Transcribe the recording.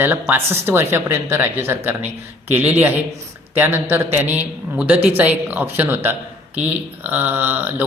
65 वर्षापर्यंत राज्य सरकारने केलेली आहे. त्यानंतर त्यांनी मुदतीचा एक ऑप्शन होता की.